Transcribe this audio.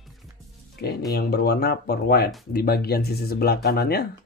Oke, ini yang berwarna pearl white. Di bagian sisi sebelah kanannya.